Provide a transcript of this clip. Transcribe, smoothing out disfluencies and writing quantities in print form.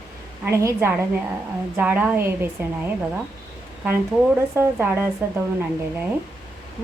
आणि हे जाडं हे बेसन आहे बघा, कारण थोडंसं जाडं असं दळून आणलेलं आहे.